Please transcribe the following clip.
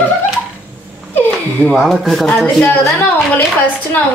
இது வாழைக்காய். அதுக்காக தான் நான் உங்களே ஃபர்ஸ்ட் நான்.